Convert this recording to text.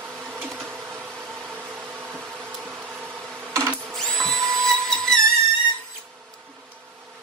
(no speech)